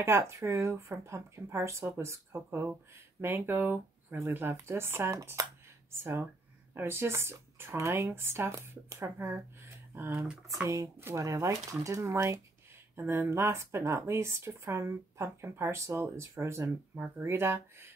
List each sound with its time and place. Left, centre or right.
0.0 s speech: right
6.7 s speech: right